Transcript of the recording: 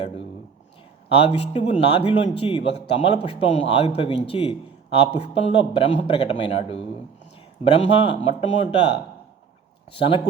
ఆ విష్ణువు నాభిలోంచి ఒక కమల పుష్పం ఆవిర్భవించి ఆ పుష్పంలో బ్రహ్మ ప్రకటమైనాడు. బ్రహ్మ మొట్టమొదట సనకుడు.